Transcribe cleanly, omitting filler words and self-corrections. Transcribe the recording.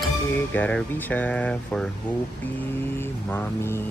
Okay, got our visa for Hopi, Mommy,